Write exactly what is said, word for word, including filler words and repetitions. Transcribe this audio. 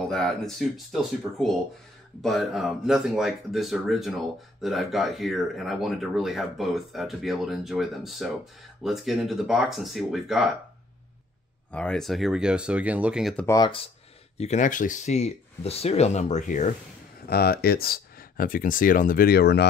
All that, and it's su- still super cool, but um, nothing like this original that I've got here, and I wanted to really have both uh, to be able to enjoy them. So let's get into the box and see what we've got. All right, so here we go. So again, looking at the box, you can actually see the serial number here. Uh, it's, I don't know if you can see it on the video or not.